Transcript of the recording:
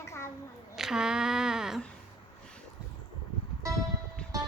ค่ะ ค่ะ